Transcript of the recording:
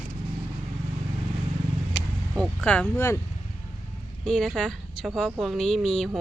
6ค่ะเพื่อน นี่นะคะ เฉพาะพวงนี้มี